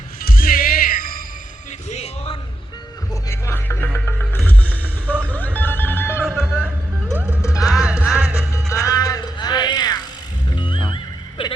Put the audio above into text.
นี่ นี่ เอา เป็น